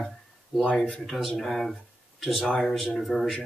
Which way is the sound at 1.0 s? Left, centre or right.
Centre.